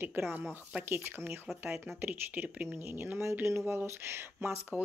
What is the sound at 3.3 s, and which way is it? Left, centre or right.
Speech, right.